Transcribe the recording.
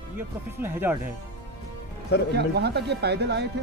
ये professional hazard है। Sir, क्या वहाँ तक ये पैदल आए थे?